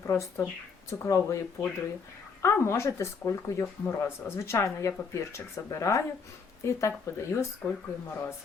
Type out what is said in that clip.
Просто цукровою пудрою, а можете з кулькою морозива. Звичайно, я папірчик забираю і так подаю з кулькою морозива.